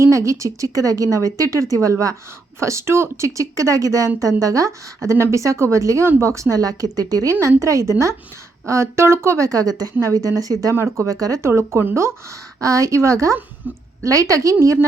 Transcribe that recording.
ಕ್ಲೀನಾಗಿ ಚಿಕ್ಕ ಚಿಕ್ಕದಾಗಿ ನಾವು ಎತ್ತಿಟ್ಟಿರ್ತೀವಲ್ವ, ಫಸ್ಟು ಚಿಕ್ಕ ಚಿಕ್ಕದಾಗಿದೆ ಅಂತಂದಾಗ ಅದನ್ನು ಬಿಸಾಕೋ ಬದಲಿಗೆ ಒಂದು ಬಾಕ್ಸ್ನಲ್ಲಿ ಹಾಕಿ ಎತ್ತಿಟ್ಟಿರಿ. ನಂತರ ಇದನ್ನು ತೊಳ್ಕೊಬೇಕಾಗತ್ತೆ. ನಾವು ಇದನ್ನು ಸಿದ್ಧ ಮಾಡ್ಕೋಬೇಕಾದ್ರೆ ತೊಳ್ಕೊಂಡು ಇವಾಗ ಲೈಟಾಗಿ ನೀರನ್ನ.